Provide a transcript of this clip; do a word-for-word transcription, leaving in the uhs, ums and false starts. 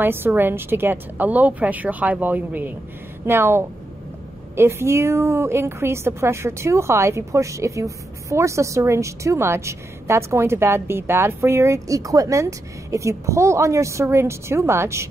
My syringe to get a low pressure, high volume reading. Now, if you increase the pressure too high, if you push, if you force a syringe too much, that's going to bad be bad for your equipment. If you pull on your syringe too much,